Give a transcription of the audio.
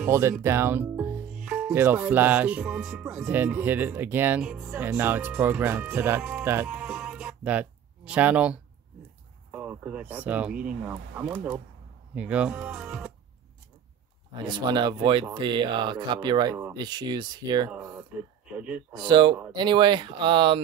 Hold it down, it'll flash, then hit it again, and now it's programmed to that channel. So here you go. I just want to avoid the copyright issues here. So anyway,